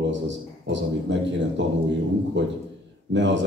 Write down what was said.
Az, amit meg kéne tanuljunk, hogy ne az